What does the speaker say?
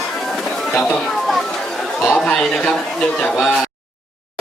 ครับต้อง ขออภัยนะครับ เนื่องจากว่า